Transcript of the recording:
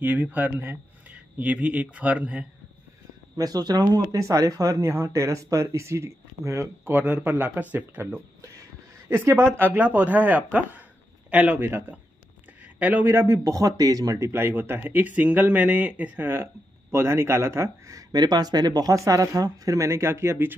ये भी फर्न है, ये भी एक फर्न है। मैं सोच रहा हूँ अपने सारे फर्न यहाँ टेरेस पर इसी कॉर्नर पर लाकर शिफ्ट कर लो। इसके बाद अगला पौधा है आपका एलोवेरा का। एलोवेरा भी बहुत तेज़ मल्टीप्लाई होता है। एक सिंगल मैंने पौधा निकाला था, मेरे पास पहले बहुत सारा था, फिर मैंने क्या किया, बीच